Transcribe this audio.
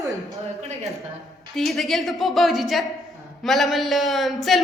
होय, कुठे गेलता? ती इथं गेलतो पोप भाऊजीच्यात. मला म्हणलं चल.